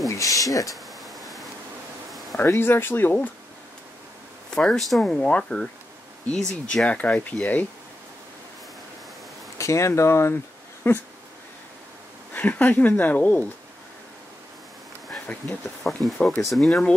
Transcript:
Holy shit. Are these actually old? Firestone Walker Easy Jack IPA. Canned on. They're not even that old. If I can get the fucking focus. I mean, they're